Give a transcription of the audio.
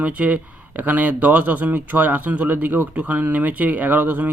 নেমেছে এখানে 10.6, আসানসোলের দিকেও একটুখানি নেমেছে 11।